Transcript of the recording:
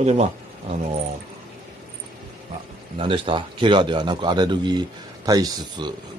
で、まあ、何でした？怪我ではなくアレルギー体質。